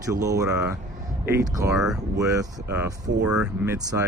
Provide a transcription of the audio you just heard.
To load a 8 car with 4 mid-size.